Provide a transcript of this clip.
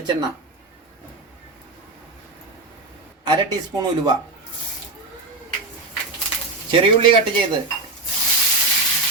വെളിച്ചെണ്ണ, അര ടീസ്പൂൺ ഉലുവ, ചെറിയുള്ളി കട്ട് ചെയ്ത്.